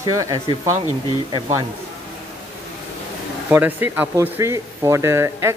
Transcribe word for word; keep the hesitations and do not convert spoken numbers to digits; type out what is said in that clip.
As you found in the Advance. For the seat upholstery, for the X.